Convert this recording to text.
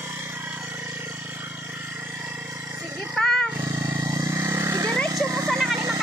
Sige pa. Idiretso mo sana kani.